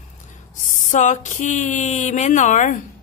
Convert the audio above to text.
Só que menor.